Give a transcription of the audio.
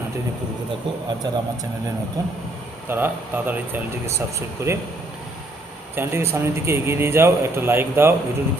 না টেনে পুরোটা দেখো। আর যারা আমার চ্যানেলে নতুন, তারা তাড়াতাড়ি চ্যানেলটিকে সাবস্ক্রাইব করে চ্যানেলটিকে সামনের দিকে এগিয়ে নিয়ে যাও, একটা লাইক দাও ভিডিওটি।